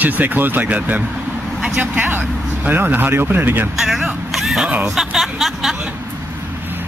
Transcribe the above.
Should stay closed like that then. I jumped out. I know. Now how do you open it again? I don't know. Uh-oh.